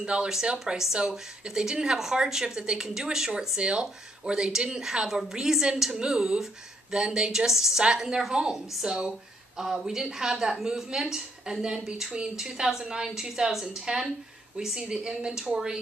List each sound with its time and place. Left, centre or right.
0.0 s a woman's voice: centre